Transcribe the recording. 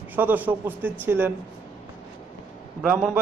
সদস্য উপস্থিত ছিলেন। ব্রাহ্মণবাড়িয়া।